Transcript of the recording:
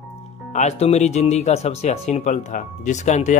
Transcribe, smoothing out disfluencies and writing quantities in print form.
आज तो मेरी ज़िंदगी का सबसे हसीन पल था, जिसका इंतजार।